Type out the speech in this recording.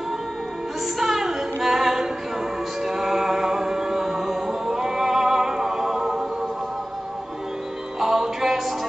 The silent man comes down, all dressed.